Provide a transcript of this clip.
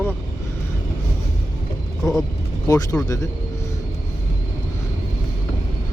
Ama o boştur dedi.